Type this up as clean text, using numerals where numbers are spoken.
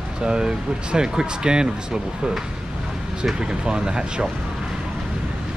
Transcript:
So we'll just have a quick scan of this level first, see if we can find the hat shop.